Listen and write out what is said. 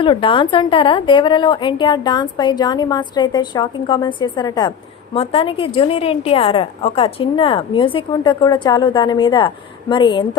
Dance అంటారా? దేవరలో NTR dance పై Johnny master అయితే shocking comments చేశారట. మొత్తానికి జూనియర్ ఎన్టీఆర్ ఒక చిన్న మ్యూజిక్ ఉంటే కూడా చాలు, దాని మీద మరి ఎంతో.